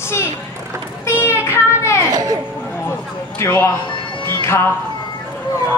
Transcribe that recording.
是猪的跤呢？哦，对啊，猪跤。